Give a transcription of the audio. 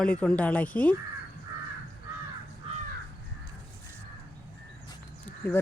கொண்ட அழகி. இவர்.